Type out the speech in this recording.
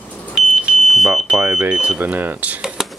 About 5/8 of an inch.